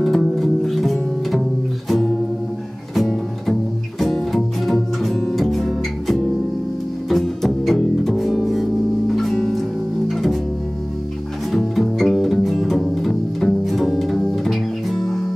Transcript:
(no speech)